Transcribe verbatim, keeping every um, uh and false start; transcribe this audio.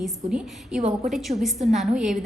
తీసుకుని ఇవి ఒక్కొక్కటి చూపిస్తున్నాను ఏ విధంగా.